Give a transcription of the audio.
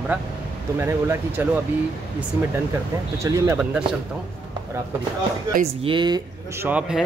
तो मैंने बोला कि चलो अभी इसी में डन करते हैं। तो चलिए मैं अब अंदर चलता हूँ और आपको दिखाता हूँ। गाइस ये शॉप है।